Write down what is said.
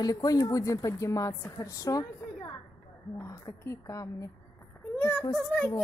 Далеко не будем подниматься, хорошо? О, какие камни. Какой склон.